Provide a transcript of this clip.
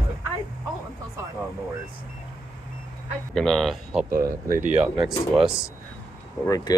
Oh, I'm so sorry. Oh, no worries. We're gonna help a lady out next to us, but we're good.